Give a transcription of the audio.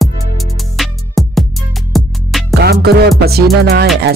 काम करो और पसीना ना आए।